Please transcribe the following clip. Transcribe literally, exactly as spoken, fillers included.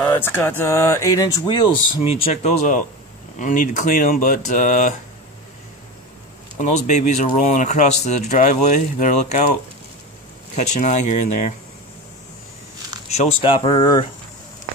Uh, it's got uh, eight inch wheels. Let me check those out. I need to clean them, but uh, when those babies are rolling across the driveway, you better look out. Catch an eye here and there. Showstopper.